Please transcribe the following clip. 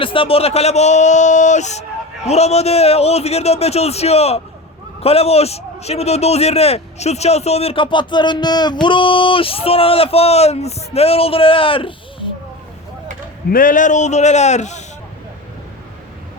Bu arada kale boş. Vuramadı. Oğuz geri dönmeye çalışıyor. Kale boş. Şimdi döndü Oğuz yerine. Şut şansı olabilir. Kapattılar önünü. Vuruş. Son anda defans. Neler oldu neler. Neler oldu neler.